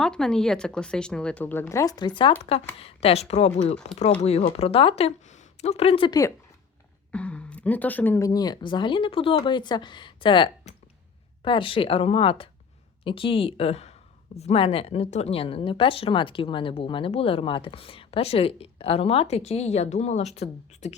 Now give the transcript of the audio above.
В мене є, це класичний Little Black Dress, 30-ка. Теж попробую його продати. Ну, в принципі, не то, що він мені взагалі не подобається. Це перший аромат, який в мене не то, ні, не перший аромат, який в мене був, у мене були аромати. Перший аромат, який я думала, що це такий.